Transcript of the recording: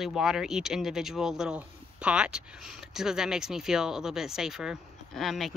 Water each individual little pot, just because that makes me feel a little bit safer making.